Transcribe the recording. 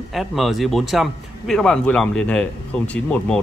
SMJ 400. Quý vị các bạn vui lòng liên hệ 0911.